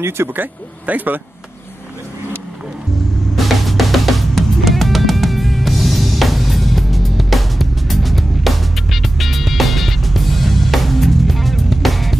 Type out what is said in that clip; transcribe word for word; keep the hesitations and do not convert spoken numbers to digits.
YouTube, okay? Thanks, brother.